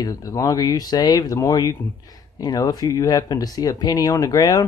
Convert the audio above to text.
The longer you save, the more you can, you know, if you happen to see a penny on the ground,